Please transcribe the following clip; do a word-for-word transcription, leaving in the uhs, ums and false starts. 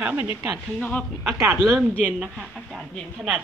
บรรยากาศข้างนอกอากาศเริ่มเย็นนะคะ อากาศเย็นขนาด